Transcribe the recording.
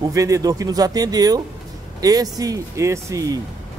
O vendedor que nos atendeu, esse